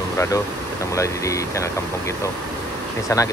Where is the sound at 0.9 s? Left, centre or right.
Centre.